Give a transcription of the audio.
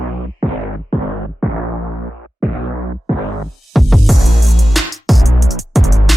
(no speech)